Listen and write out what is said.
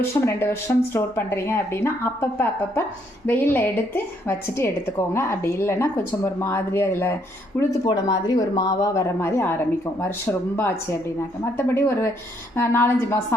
வருஷம் 2 வருஷம் ஸ்டோர் பண்ணுறீங்க அப்படின்னா அப்பப்போ அப்பப்போ வெயிலில் எடுத்து வச்சுட்டு எடுத்துக்கோங்க. அப்படி இல்லைன்னா கொஞ்சம் ஒரு மாதிரி அதில் உளுத்து போன மாதிரி ஒரு மாவாக வர மாதிரி ஆரம்பிக்கும் வருஷம் ரொம்ப ஆச்சு அப்படின்னாக்க. மற்றபடி ஒரு 4-5 மாதம்.